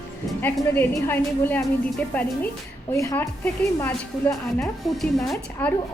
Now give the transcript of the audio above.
এখনও রেডি হয়নি বলে আমি দিতে পারিনি। ওই হাট থেকেই মাছগুলো আনা, পুঁটি মাছ আরও।